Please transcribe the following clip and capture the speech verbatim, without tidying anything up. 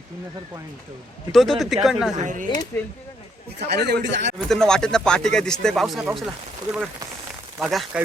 तो तो तो तिकडनं असेल. मित्रांनो, वाटत ना पाठी काय दिसतंय. पावसाला, पावसाला पकड पकड. बघा काय.